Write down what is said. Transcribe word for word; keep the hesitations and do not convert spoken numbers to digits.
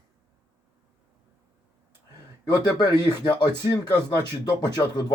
І от тепер їхня оцінка, значить, до початку.